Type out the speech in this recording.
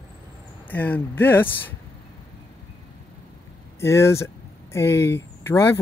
And this is a driveway.